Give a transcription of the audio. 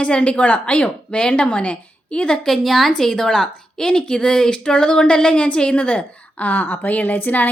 ചിരണ്ടിക്കോളാം. അയ്യോ വേണ്ട മോനെ, ഇതൊക്കെ ഞാൻ ചെയ്തോളാം, എനിക്കിത് ഇഷ്ടമുള്ളത് കൊണ്ടല്ലേ ഞാൻ ചെയ്യുന്നത്. അപ്പോൾ ഇളയച്ചനാണെങ്കിൽ.